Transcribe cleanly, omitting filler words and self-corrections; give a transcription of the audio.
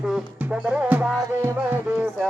चंद्रभागेमध्ये.